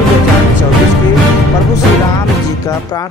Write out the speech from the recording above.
2024 के प्रभु श्री राम जी का प्राण।